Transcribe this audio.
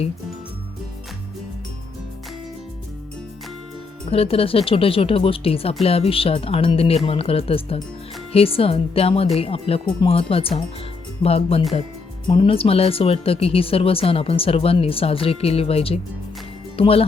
खरं तर अशा छोट्या छोट्या गोष्टीच आपल्या आयुष्यात आनंद निर्माण करत असतात. हे सण त्यामध्ये आपला खूप महत्त्वाचा भाग बनतात. म्हणूनच मला असं वाटतं की ही सर्व सण आपण सर्वांनी साजरे केले पाहिजे. तुम्हाला.